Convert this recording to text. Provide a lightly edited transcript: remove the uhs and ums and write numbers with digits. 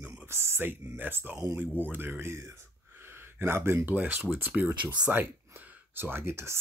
Of Satan. That's the only war there is. And I've been blessed with spiritual sight, so I get to